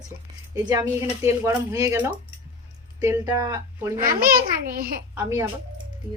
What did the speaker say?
এই যে আমি এখানে তেল গরম হয়ে গেল, তেলটা পরিমাণ আমি এখানে আমি আবার।